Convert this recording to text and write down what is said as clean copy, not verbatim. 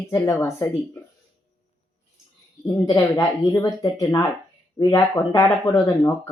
செல்ல வசதி. இந்திர விழா 28 நாள் விழா கொண்டாடப்படுவதன் நோக்கம்.